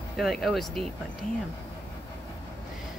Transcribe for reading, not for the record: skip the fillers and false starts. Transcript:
They're like, oh, it's deep. Like, damn.